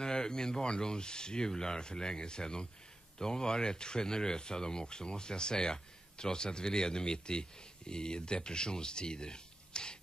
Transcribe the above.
Min barndoms jular för länge sedan, de var rätt generösa de också, måste jag säga. Trots att vi levde mitt i depressionstider.